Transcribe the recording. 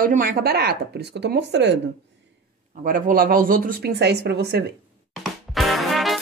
De marca barata, por isso que eu tô mostrando. Agora eu vou lavar os outros pincéis pra você ver.